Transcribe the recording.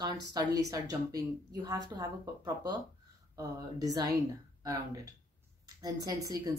Can't suddenly start jumping. You have to have a proper design around it. And sensory.